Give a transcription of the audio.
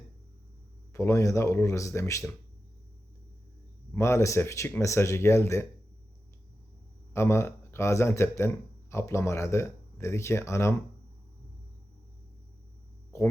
Polonya'da oluruz demiştim. Maalesef çık mesajı geldi. Ama Gaziantep'ten ablam aradı. Dedi ki anam.